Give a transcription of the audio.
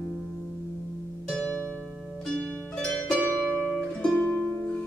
(no speech)